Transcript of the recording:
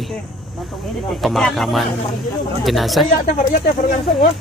Pemakaman jenazah.